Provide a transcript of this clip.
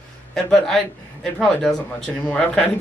But it probably doesn't much anymore. I've kind of